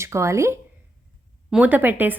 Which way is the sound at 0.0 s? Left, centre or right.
Right.